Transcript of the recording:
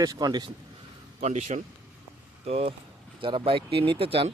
Fresh condition. তো যারা বাইকটি নিতে চান।